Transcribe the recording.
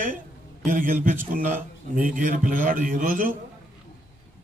మీరు గెలిపించుకున్న మీ గేరి పిల్లగాడు ఈరోజు.